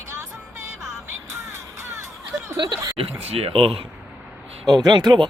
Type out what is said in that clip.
여기 뒤에요. 어, 그냥 틀어봐.